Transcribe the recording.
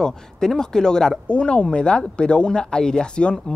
Tenemos que lograr una humedad, pero una aireación.